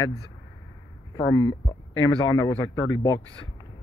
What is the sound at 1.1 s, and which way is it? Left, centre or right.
Speech, centre.